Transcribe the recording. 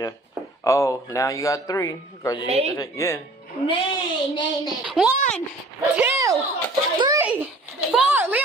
Yeah. Oh, now you got three. Because you yeah. Nay, nay, nay. 1, 2, 3, 4.